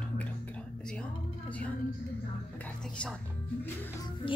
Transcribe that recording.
Get on, get on. Is he on? Is he on? Okay, I think he's on.